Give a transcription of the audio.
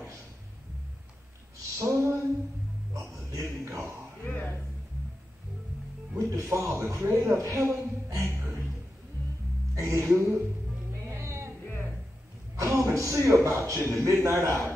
Son of the living God. With the Father, creator of heaven and earth. Ain't he good? Come and see about you in the midnight hour.